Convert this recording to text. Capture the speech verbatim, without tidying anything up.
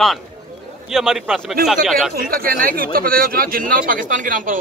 ये हमारी प्राथमिकता के आधार पर। उनका कहना है कि उत्तर प्रदेश का चुनाव जिन्ना और पाकिस्तान के नाम पर।